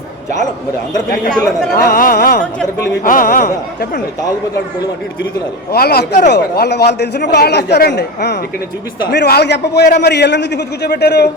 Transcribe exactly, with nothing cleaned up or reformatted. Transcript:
చాలా మరి అందరి పిల్లలు మీ పిల్లలు ఆ, ఆ, ఆ. అందరి పిల్లలు మీ పిల్లలు ఆ, ఆ, కదా? చెప్పండి. మరి తాగుబోతులు పొలం అటు ఇటు తిరుగుతున్నారు. వాళ్ళు వస్తారు, వాళ్ళు వాళ్ళు తెలిసినప్పుడు వాళ్ళు వస్తారండి. ఆ. ఇక్కడ నేను చూపిస్తా. మీరు వాళ్ళకి చెప్పపోయారా మరి? వీళ్ళని తీసుకొచ్చి కూర్చోబెట్టారు.